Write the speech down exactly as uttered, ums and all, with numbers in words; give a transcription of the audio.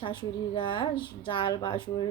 শাশুড়িরা জাল বাসুর।